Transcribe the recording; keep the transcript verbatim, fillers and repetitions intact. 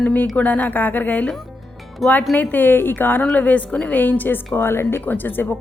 మీకు కూడా నా కాకరకాయలు. వాటినైతే ఈ కారంలో వేసుకుని వేయించేసుకోవాలండి కొంచెం సేపు.